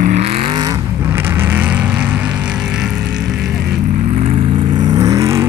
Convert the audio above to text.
(no speech)